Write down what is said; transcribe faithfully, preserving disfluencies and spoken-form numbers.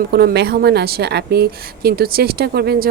কোনো মেহমান আসে, আপনি কিন্তু চেষ্টা করবেন যে।